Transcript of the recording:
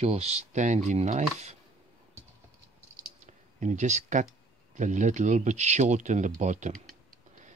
Your Stanley knife and you just cut the lid a little bit short in the bottom.